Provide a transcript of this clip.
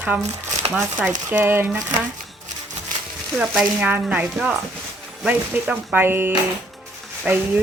ทำมาใส่แกงนะคะ เพื่อไปงานไหนก็ ไม่ต้องไป